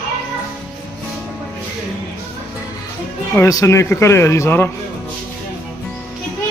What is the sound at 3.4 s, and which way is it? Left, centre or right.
A man's voice, left.